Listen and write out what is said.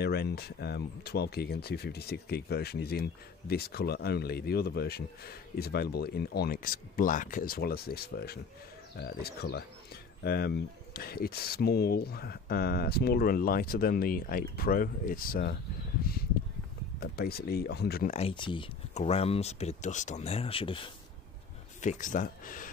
End 12 gig and 256 gig version is in this colour only. The other version is available in Onyx Black as well as this version, this colour. It's small, smaller and lighter than the 8 Pro. It's basically 180 grams. A bit of dust on there. I should have fixed that.